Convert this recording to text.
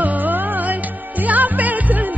ያን ቤት።